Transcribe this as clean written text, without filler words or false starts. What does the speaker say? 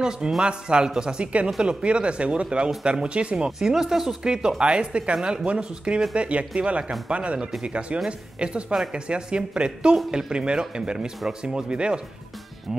Más altos, así que no te lo pierdas, de seguro te va a gustar muchísimo. Si no estás suscrito a este canal, bueno, suscríbete y activa la campana de notificaciones. Esto es para que seas siempre tú el primero en ver mis próximos videos.